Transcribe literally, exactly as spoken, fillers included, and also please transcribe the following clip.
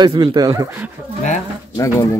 मिलते हैं। मैं मैं गोल।